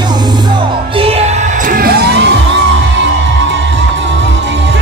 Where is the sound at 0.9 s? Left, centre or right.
Right.